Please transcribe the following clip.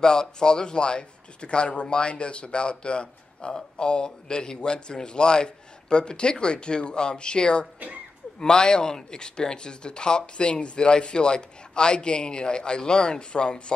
About Father's life, just to kind of remind us about all that he went through in his life, but particularly to share my own experiences, the top things that I feel like I gained and I learned from